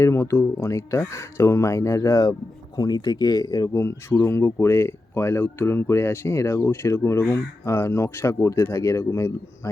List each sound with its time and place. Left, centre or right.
0.0 s speech: left
2.7 s speech: left
3.7 s speech: left